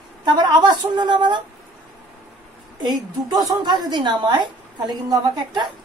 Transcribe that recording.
তারপর আবার শূন্য নামালাম। এই দুটো সংখ্যা যদি নামায় তাহলে কিন্তু আমাকে একটা